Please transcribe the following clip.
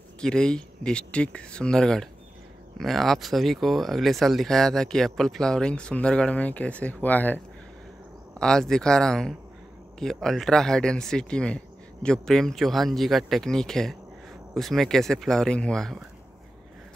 किरई, district Sundargarh. मैं आप सभी को अगले साल दिखाया था कि एप्पल फ्लावरिंग सुंदरगढ़ में कैसे हुआ है। आज दिखा रहा हूँ कि ultra high density में जो प्रेम चौहान जी का टेक्निक है उसमें कैसे फ्लावरिंग हुआ है।